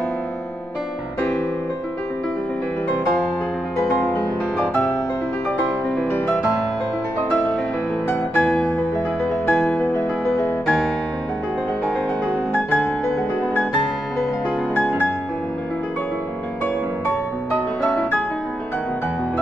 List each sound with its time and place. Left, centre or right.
8.1 s music: left